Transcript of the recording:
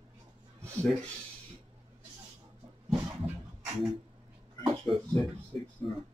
Six. Yeah. Let's go six, six, no.